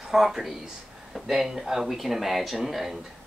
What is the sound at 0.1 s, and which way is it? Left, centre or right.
Speech, centre.